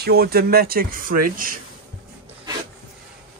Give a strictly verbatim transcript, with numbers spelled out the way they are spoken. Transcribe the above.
Your Dometic fridge.